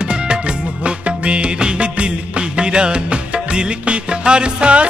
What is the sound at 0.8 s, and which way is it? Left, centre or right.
Music of bollywood, right.